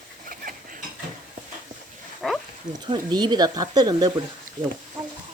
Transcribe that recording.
왜? 손, 네 입에다 다 때려 넣어버려. 요거.